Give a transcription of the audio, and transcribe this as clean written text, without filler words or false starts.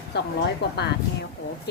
200 กว่าบาทไงโอ้โห